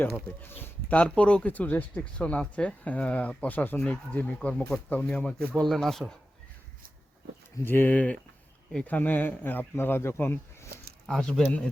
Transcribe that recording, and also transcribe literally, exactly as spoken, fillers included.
হবে। তারপরেও কিছু রেস্ট্রিকশন আছে। প্রশাসনিক যিনি কর্মকর্তা উনি আমাকে বললেন, আসো, যে এখানে আপনারা যখন আসবেন।